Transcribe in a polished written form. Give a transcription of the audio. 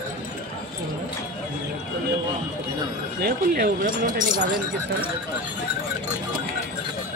మేపులు లేవు. మేపులు ఉంటే నీకు అదే ఎందుకు ఇస్తారు?